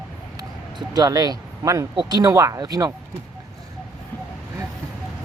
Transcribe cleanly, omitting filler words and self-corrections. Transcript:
สุดยอดเลย มันโอกินาวะพี่น้อง